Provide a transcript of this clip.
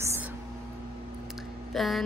Then